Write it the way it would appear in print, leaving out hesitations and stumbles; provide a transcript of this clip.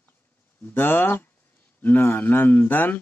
The न नंदन।